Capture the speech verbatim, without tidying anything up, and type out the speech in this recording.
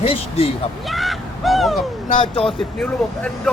HD ครับมาพร้อมกับหน้าจอ สิบ นิ้วระบบ Android.